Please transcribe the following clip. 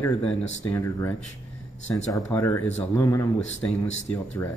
Than a standard wrench, since our putter is aluminum with stainless steel thread.